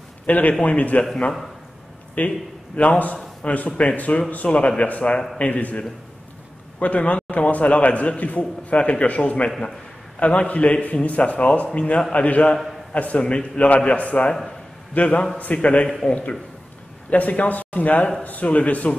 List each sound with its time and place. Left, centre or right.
0.3 s a man's voice: left
2.1 s a man's voice: left
17.1 s a man's voice: left